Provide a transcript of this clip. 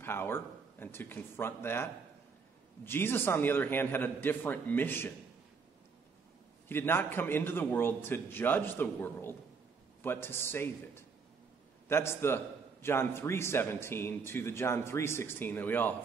Power and to confront that. Jesus, on the other hand, had a different mission. He did not come into the world to judge the world, but to save it. That's the John 3:17 to the John 3:16 that we all have